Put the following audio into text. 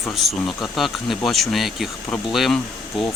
Форсунок. А так не бачу ніяких проблем по.